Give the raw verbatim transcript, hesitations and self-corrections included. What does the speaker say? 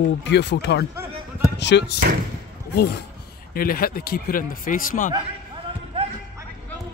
Beautiful turn. Shoots. Oh, nearly hit the keeper in the face, man.